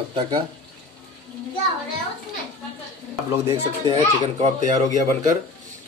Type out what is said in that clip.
पत्ता का। आप लोग देख सकते हैं चिकन कबाब तैयार हो गया बनकर।